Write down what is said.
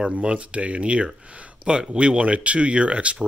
Month, day, and year. But we want a 2-year expiration.